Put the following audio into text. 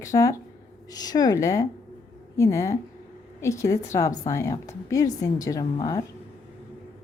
Tekrar şöyle yine ikili trabzan yaptım. Bir zincirim var.